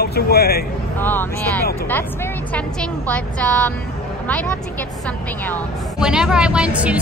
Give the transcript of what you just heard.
Meltaway. Oh man, that's very tempting, but I might have to get something else. Whenever I went to